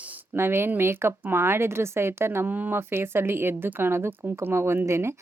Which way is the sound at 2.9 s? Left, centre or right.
Right.